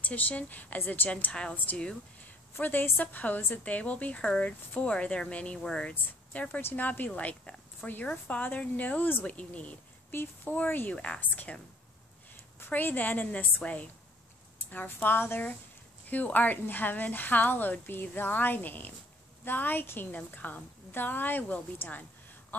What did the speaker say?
Petition as the Gentiles do, for they suppose that they will be heard for their many words. Therefore do not be like them, for your Father knows what you need before you ask him. Pray then in this way. Our Father, who art in heaven, hallowed be thy name. Thy kingdom come, thy will be done,